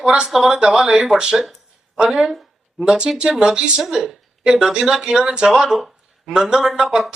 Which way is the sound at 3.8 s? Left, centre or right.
Centre.